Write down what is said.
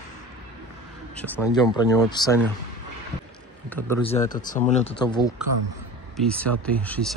Сейчас найдем про него описание. Это, друзья, этот самолет, это Вулкан. 50-й, 60.